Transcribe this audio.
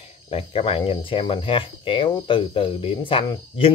Đây các bạn nhìn xem mình ha, kéo từ từ điểm xanh dừng.